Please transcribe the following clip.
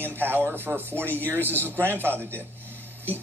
In power for 40 years as his grandfather did. He